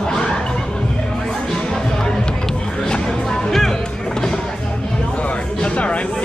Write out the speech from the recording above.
That's all right.